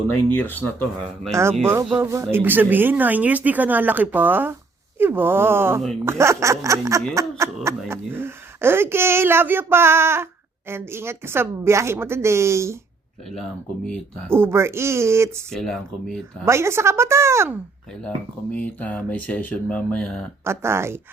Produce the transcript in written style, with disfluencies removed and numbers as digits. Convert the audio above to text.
9 years na to ha. 9 years. Aba, aba, aba. Ibig sabihin, 9 years di ka nalaki pa? Iba. Oh, 9 years. Oh, 9 years. Oh, 9 years. Okay, love you pa. And ingat ka sa biyahe mo today. Kailangan kumita. Uber Eats. Kailangan kumita. Bye na sa kabatang. Kailangan kumita. May session mamaya. Patay.